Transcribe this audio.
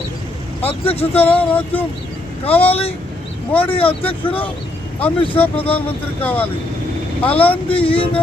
అధ్యక్షత రాజ్యం కావాలి, మోడీ అధ్యక్షుడు, అమిత్ షా ప్రధానమంత్రి కావాలి. అలాంటి ఈ.